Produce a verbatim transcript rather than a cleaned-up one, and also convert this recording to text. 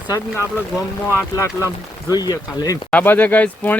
સડ ને આપણે ગામમાં આટલા આટલા જોઈએ ખાલી એમ. આ બાજુ ગાઈસ. પાણી.